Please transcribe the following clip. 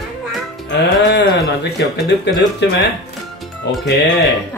หนอนจะเขียวกระดึบกระดึบใช่ไหม โอเค